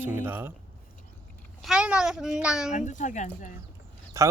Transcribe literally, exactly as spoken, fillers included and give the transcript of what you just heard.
습니다. 잘 먹겠습니다. 안주차게 앉아요.